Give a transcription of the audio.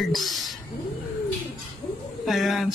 Ayan.